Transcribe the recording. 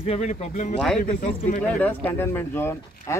If you have any problem with it, you can Why this is talk to my colleague. declared as cantonment zone and